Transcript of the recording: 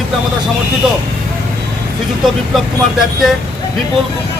তিপ্রা মথা সমর্থিত শ্রীযুক্ত বিপ্লব কুমার দেবকে বিপুল।